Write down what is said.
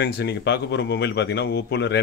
Friends, இன்றைக்கி பார்க்க போகிற மொபைல் பார்த்தீங்கன்னா ஓப்போவில்.